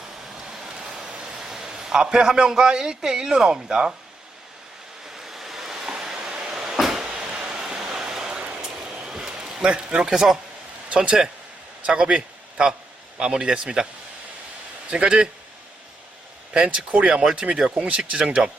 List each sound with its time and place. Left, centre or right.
0.5 s vehicle: centre
1.5 s a man's voice: centre
5.1 s waves: centre
6.3 s cupboard open or close: right
7.0 s a sound: centre
8.1 s vehicle: centre
9.0 s basketball bounce: centre
9.6 s speech: right
10.8 s a man's voice: right
14.8 s a man's voice: right
16.5 s speech: centre